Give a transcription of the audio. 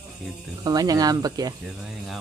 Gitu. Mamanya ngambek ya. Biasanya.